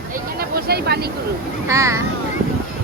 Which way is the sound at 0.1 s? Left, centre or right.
Right.